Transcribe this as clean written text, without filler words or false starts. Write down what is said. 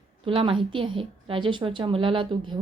तुला माहिती आहे, राजेश्वरच्या मुलाला तू घेऊन.